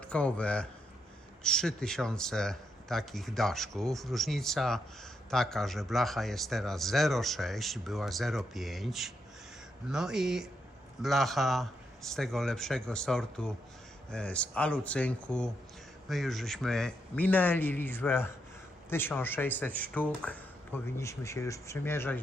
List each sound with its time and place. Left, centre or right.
0.0 s a man's voice: centre